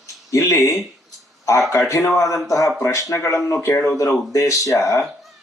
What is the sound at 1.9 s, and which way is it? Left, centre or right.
Speech, left.